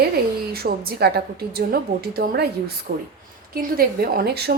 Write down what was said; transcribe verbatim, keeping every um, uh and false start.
এই সবজি কাটাকুটির জন্য বটি তো আমরা ইউজ করি, কিন্তু দেখবে অনেক সময়।